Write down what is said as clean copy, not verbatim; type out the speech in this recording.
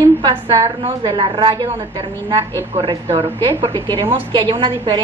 Sin pasarnos de la raya donde termina el corrector, ¿ok? Porque queremos que haya una diferencia.